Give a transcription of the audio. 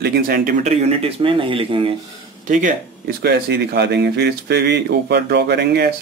लेकिन centimetre unit इसमें नहीं लिखेंगे, ठीक है। इसको ऐसे ही दिखा देंगे। फिर इस पे भी ऊपर ड्रॉ करेंगे।